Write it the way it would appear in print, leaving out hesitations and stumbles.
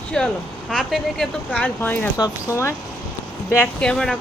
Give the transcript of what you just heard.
চলো, হাতে রেখে তো কাজ হয় না সব সময়, ব্যাক ক্যামেরা।